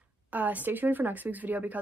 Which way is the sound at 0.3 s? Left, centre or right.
Right.